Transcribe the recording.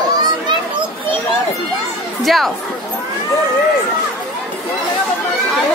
जाओ।